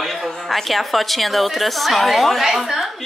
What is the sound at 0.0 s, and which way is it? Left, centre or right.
A woman's voice, centre.